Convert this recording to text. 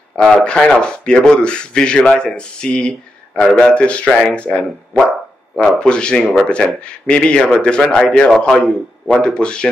Kind of be able to visualize and see relative strengths and what positioning will represent. Maybe you have a different idea of how you want to position.